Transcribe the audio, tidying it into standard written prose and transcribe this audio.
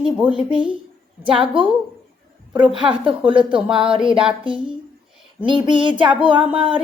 বলবে, জাগো, প্রভাত হলো তোমার রাতি, নিবিয়ে যাব আমার।